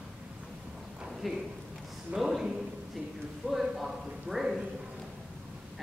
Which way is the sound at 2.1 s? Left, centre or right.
Centre.